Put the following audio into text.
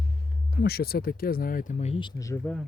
Тому що це таке, знаєте, магічне, живе.